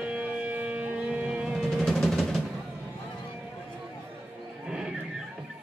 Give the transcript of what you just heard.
(no speech)